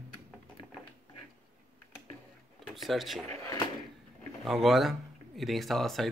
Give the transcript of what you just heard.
Tudo certinho. Agora irei instalar a saída.